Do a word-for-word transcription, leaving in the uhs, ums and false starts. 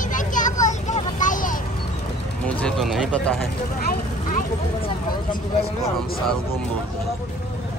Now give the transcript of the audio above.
क्या बोलते हैं बताइए? मुझे तो नहीं पता है। इसको हम सालगुम बोलते हैं।